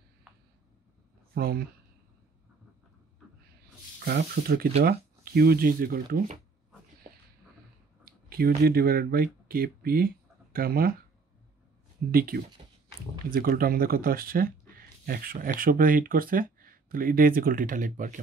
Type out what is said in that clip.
From graph সূত্র কি দেওয়া? QG is equal to QG divided by KP gamma dQ is equal to আমাদের কত আসছে? 100। 100 উপরে হিট করছে, তাহলে এটা is equal to এটা লিখবো আর কি।